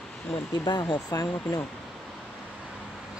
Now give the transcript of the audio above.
เหมือนผีบ้าหอบฟางวะพี่น้อง